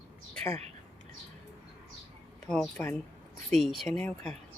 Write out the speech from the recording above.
ค่ะ ทอฝัน4 Channel ค่ะ